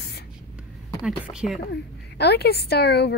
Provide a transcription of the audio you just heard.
That's cute. I like his star over.